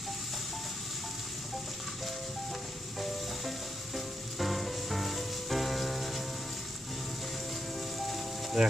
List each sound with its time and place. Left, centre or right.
3.9 s music: centre
7.9 s music: centre
8.6 s speech: centre